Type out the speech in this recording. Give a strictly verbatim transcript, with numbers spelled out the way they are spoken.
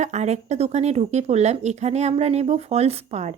আর একটা দোকানে ঢুকে পড়লাম, এখানে আমরা নেব ফলস পাড়।